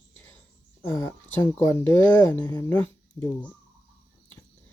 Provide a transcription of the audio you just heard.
ช่างกรเด้อนะครับเนาะอยู่